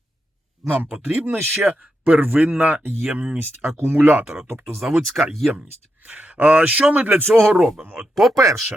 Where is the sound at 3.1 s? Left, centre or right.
Centre.